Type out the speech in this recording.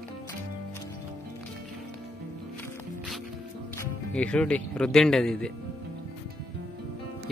చూడి రుద్దిండేది ఇది.